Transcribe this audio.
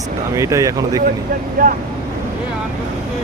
আমি এটাই এখনো দেখিনি।